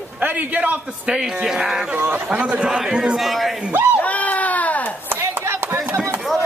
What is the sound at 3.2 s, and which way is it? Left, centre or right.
Speech, centre.